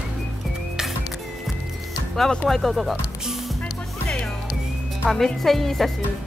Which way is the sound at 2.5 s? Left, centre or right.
Centre.